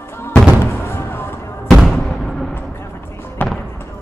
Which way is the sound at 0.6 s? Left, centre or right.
Left.